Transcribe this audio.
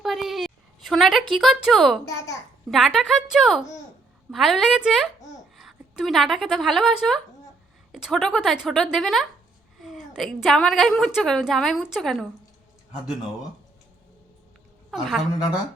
পারে। সোনাটা কি করছো? ডাঁটা খাচ্ছো? ভালো লেগেছে? তুমি ডাঁটা খেতে ভালোবাসো? ছোট কোথায়? ছোট দেবে না? তাই জামার গায়ে মুছছো কেন? জামাই মুছছো কেন? হাত দিন না বাবা। আর খাবে না ডাঁটা?